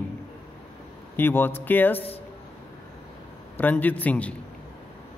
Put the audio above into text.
He was K.S. Ranjit Singh Ji.